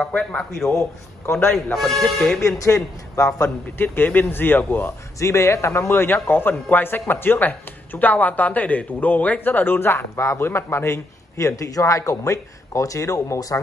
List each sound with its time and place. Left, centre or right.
0.1 s speech: centre
0.7 s a man's voice: left
1.7 s speech: centre
2.4 s a man's voice: left
3.4 s speech: left
5.2 s a man's voice: left